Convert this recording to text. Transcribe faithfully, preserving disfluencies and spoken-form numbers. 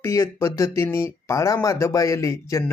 પિયત પદ્ધતિની પાળામાં દબાયેલી જે.